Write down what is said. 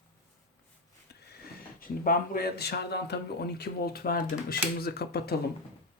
Şimdi ben buraya dışarıdan tabii 12 volt verdim. Işığımızı kapatalım.